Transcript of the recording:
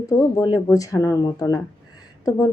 বলে বোঝানোর মতো না। তো।